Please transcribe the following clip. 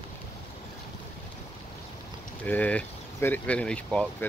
Very, very nice park, very